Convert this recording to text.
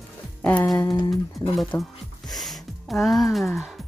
And, ano ba to? Ah.